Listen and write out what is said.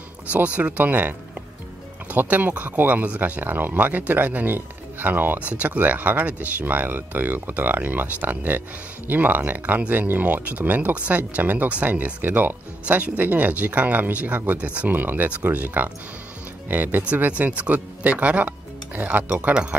そうするとね、とても加工が難しい。曲げてる間に、接着剤が剥がれてしまうということがありましたんで、今はね、完全にもうちょっとめんどくさいっちゃめんどくさいんですけど、最終的には時間が短くて済むので、作る時間、別々に作ってから、後から貼